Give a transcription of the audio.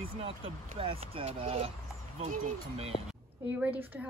He's not the best at vocal command. Are you ready to